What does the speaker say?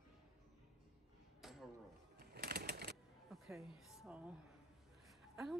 In her room. Okay, so I don't